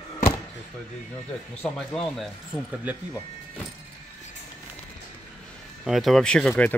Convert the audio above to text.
Все стоит 9,99. Но самое главное, сумка для пива. А это вообще какая-то.